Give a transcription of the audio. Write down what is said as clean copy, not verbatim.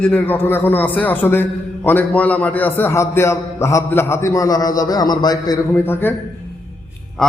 ইঞ্জিনের গঠন এখনো আছে। আসলে অনেক ময়লা মাটি আছে, হাত দিলে হাতি ময়লা হয়ে যাবে। আমার বাইকটা এরকমই থাকে।